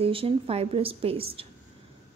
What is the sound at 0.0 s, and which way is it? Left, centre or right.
Speech, right.